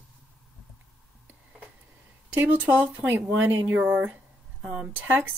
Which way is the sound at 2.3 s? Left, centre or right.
Right.